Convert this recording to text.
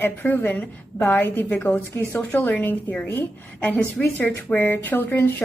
Proven by the Vygotsky social learning theory and his research where children